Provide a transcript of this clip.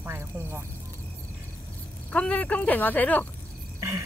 Khoai nó không ngọt. Không, không thể nói thế được.